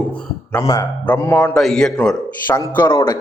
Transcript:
நம்ம பிரம்மாண்ட இயக்குனர் சங்கரோட.